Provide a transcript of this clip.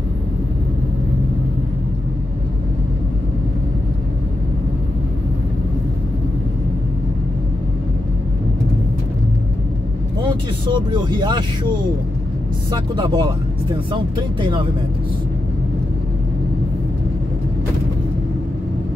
Ponte sobre o riacho Saco da Bola, extensão 39 metros.